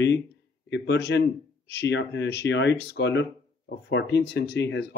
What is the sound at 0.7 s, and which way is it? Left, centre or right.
Speech, left.